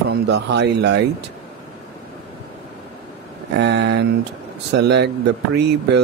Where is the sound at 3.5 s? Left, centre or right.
Right.